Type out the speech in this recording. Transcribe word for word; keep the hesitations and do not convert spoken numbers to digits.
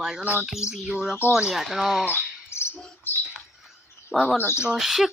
ကျွန်တော်ဒီဗီဒီယို record နေရကျွန်တော်ဘာကောနော်ကျွန်တော်ရှစ်။